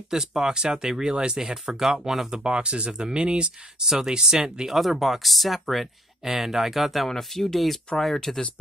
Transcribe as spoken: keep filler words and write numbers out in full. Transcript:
This box out, they realized they had forgot one of the boxes of the minis, so they sent the other box separate, and I got that one a few days prior to this.